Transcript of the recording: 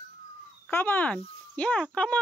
Come on. Yeah, come on.